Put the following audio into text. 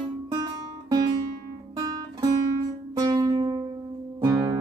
(no speech)